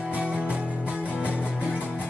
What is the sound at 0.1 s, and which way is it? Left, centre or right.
Music, right.